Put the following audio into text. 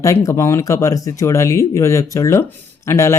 ఇంకా మౌనిక పరిస్థితి చూడాలి ఈరోజు ఎపిసోడ్లో. అండ్ అలాగే.